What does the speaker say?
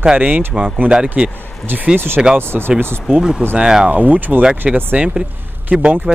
Carente, uma comunidade que é difícil chegar aos serviços públicos, né? É o último lugar que chega sempre. Que bom que vai